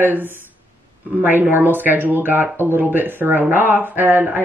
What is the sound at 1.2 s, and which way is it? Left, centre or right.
Speech, right.